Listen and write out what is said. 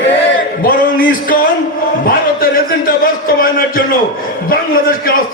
বরং ইসকন ভারতের এজেন্ডা বাস্তবায়নের জন্য বাংলাদেশকে।